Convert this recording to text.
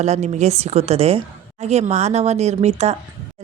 ನಿಮಗೆ ಸಿಗುತ್ತದೆ. ಹಾಗೆ ಮಾನವ ನಿರ್ಮಿತ.